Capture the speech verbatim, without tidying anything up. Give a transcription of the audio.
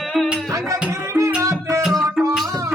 அங்க திருவிழா தேரோட்டம்.